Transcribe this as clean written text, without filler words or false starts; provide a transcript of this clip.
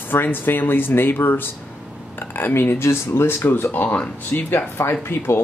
Friends, families, neighbors. I mean, it just list goes on. So you've got 5 people.